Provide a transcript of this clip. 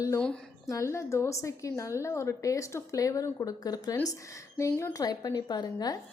நல்ல தோசைக்கு நல்ல ஒரு டேஸ்ட்டும் ஃப்ளேவரும் கொடுக்குற ஃப்ரெண்ட்ஸ். நீங்களும் ட்ரை பண்ணி பாருங்கள்.